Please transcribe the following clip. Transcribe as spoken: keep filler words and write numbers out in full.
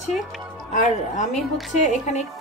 আর আমি হচ্ছে এখানে।